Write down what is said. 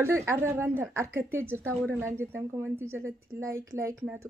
Arraarraan tan harkattee jirtaa warra naan jettan komantii jalatti like like naatu.